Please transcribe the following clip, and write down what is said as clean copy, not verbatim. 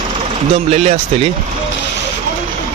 दमलेली असतेली.